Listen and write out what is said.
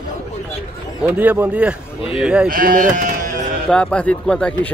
Bom dia, bom dia. Bom dia. E aí, primeira, tá a partir de quanto aqui,